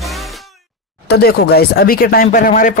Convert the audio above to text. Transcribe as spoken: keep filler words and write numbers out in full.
तो देखो गाइस, अभी के टाइम पर हमारे।